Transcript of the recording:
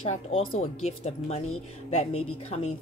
Also a gift of money that may be coming.